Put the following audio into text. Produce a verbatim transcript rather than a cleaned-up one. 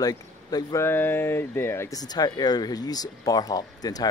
Like, like right there, like this entire area here, you use bar hop the entire.